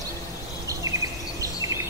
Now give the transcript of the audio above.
(no speech)